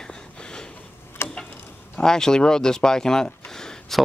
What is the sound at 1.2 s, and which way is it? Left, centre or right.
Tick-tock, left.